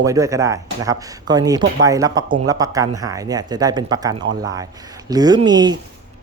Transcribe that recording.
ไว้ด้วยก็ได้นะครับ กรณีพวกใบรับประกันหายเนี่ยจะได้เป็นประกันออนไลน์ หรือมี